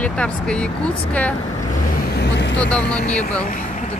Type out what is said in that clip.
Пролетарская, Якутская. Вот кто давно не был. Вот.